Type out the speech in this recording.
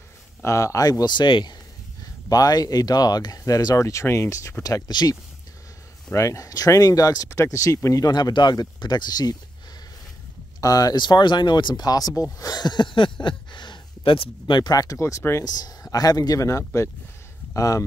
I will say, buy a dog that is already trained to protect the sheep, right? Training dogs to protect the sheep when you don't have a dog that protects the sheep. As far as I know, it's impossible. That's my practical experience. I haven't given up, but